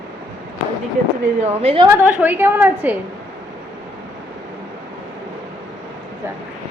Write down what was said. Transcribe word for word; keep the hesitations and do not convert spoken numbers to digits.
ওইদিকে হচ্ছে মেজো মামা। মেজো মামা, তোমার শরীর কেমন আছে? যাক।